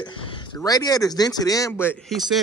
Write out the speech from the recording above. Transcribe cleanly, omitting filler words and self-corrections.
The radiator's dented in, but he said